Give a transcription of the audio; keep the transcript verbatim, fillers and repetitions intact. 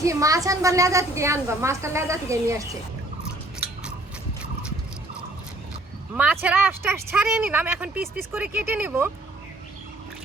মাছ আনবা লেজা থেকে আনবা, মাছটা লেজা থেকে নিয়ে আসছে। মাছের আঁশ টাশ ছাড়িয়ে নিলাম, এখন পিস পিস করে কেটে নেব।